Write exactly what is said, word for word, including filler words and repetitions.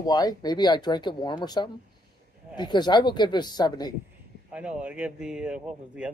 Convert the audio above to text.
Why? Maybe I drank it warm or something. Because I will give it a seven eight. I know. I gave the uh, what was the other?